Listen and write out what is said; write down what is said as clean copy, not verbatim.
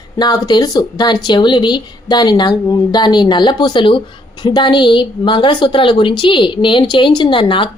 నాకు తెలుసు. దాని చెవులివి, దాని నల్లపూసలు, దాని మంగళసూత్రాల గురించి నేను చేయించిన దాన్ని నాకు.